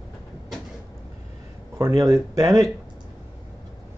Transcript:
Cornelius Bennett.